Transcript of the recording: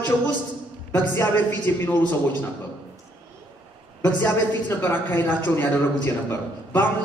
ውስጥ በእግዚአብሔር ፊት የሚኖሩ ሰዎች ነበሩ። በእግዚአብሔር ፊት ነበር አካሄዳቸውን ያደረጉት የነበረው።